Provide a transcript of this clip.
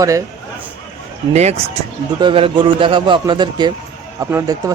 পরে নেক্সট দুটো এবারে গরু দেখাবো আপনাদেরকে। আপনারা দেখতে।